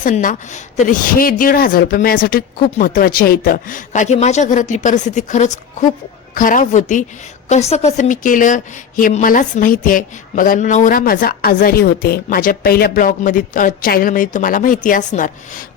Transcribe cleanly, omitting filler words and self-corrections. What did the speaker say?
ना, तर हे 1,500 रुपये माझ्यासाठी खूप महत्त्वाचे आहेत, कारण की माझ्या घरातली परिस्थिती खरंच खूप खराब होती. कसं कसं मी केलं हे मलाच माहिती आहे. बघा, नवरा माझा आजारी होते. माझ्या पहिल्या ब्लॉगमध्ये, चॅनलमध्ये तुम्हाला माहिती असणार.